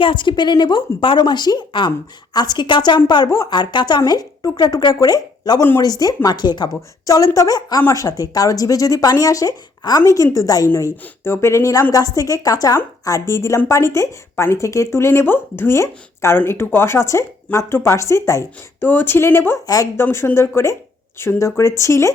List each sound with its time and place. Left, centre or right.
0.3 s a woman's voice: left
2.3 s a woman's voice: left
3.2 s speech: left
3.5 s speech: left
4.9 s speech: left
6.2 s a woman's voice: left
7.0 s a woman's voice: left
11.2 s speech: left
18.8 s speech: left
19.6 s speech: left
20.0 s speech: left